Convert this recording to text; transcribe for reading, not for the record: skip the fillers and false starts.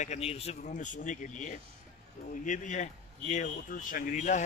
करने के, सिर्फ रूम में सोने के लिए। तो ये भी है, ये होटल शंग्रीला है।